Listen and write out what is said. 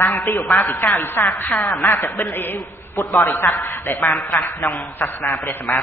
តាំងពីឧបាសិកាវិសាខាអនាថបិណ្ឌអីពុទ្ធបរិស័ទដែលបានត្រាស់ក្នុងសាសនាព្រះសម្មា